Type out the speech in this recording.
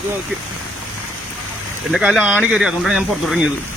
എന്റെ കാലിൽ ആണി കയറി, അതുകൊണ്ടാണ് ഞാൻ പുറത്തിറങ്ങിയത്.